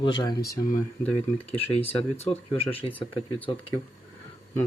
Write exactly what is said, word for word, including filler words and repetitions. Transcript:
Наближаємося ми до відмітки шістдесят відсотків, вже шістдесят п'ять відсотків. У нас.